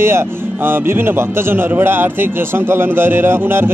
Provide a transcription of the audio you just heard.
विभिन्न भक्तजनहरूबाट आर्थिक सङ्कलन गरेर उनीहरूको।